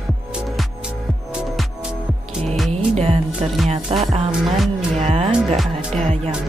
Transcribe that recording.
Oke, dan ternyata aman ya, nggak ada yang